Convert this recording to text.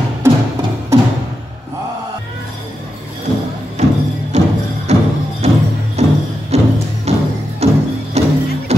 (no speech)